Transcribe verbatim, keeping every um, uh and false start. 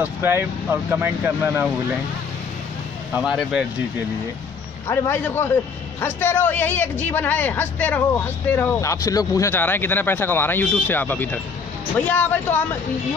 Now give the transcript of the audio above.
Subscribe और comment करना ना भूलें हमारे वैद्य जी के लिए। अरे भाई देखो, हंसते रहो, यही एक जीवन है, हंसते रहो हंसते रहो। आपसे लोग पूछना चाह रहे हैं कितना पैसा कमा रहे हैं यूट्यूब से आप अभी तक? भैया अभी तो हम।